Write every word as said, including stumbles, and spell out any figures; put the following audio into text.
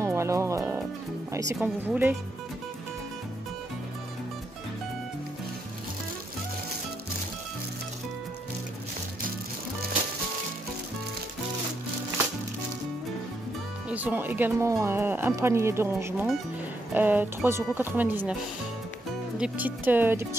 Ou alors euh, c'est comme vous voulez. Ils ont également euh, un panier de rangement, euh, trois euros quatre-vingt-dix-neuf. Des petites, euh, des petits.